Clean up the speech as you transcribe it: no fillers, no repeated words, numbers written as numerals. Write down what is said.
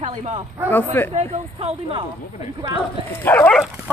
Tell him off. Well, Fergal's told him off and growled at him.